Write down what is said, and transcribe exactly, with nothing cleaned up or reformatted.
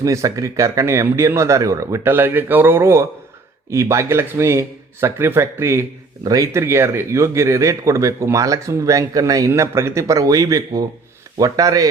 ಸಕ್ಕರೆ ಕಾರ್ಖಾನೆ M D ಅನ್ನು ಅದಾರ ಇವರು. ವಿಠಲ್ ಅಗ್ರಿಕ್ ಅವರವರು ಈ ಭಾಗ್ಯಲಕ್ಷ್ಮಿ ಸಕ್ಕರೆ ಫ್ಯಾಕ್ಟ್ರಿ ರೈತರಿಗೆ ಯೋಗ್ಯ ರೇಟ್ ಕೊಡಬೇಕು, ಮಹಾಲಕ್ಷ್ಮಿ ಬ್ಯಾಂಕನ್ನು ಇನ್ನೂ ಪ್ರಗತಿಪರ ಒಯ್ಯಬೇಕು ಒಟ್ಟಾರೆ.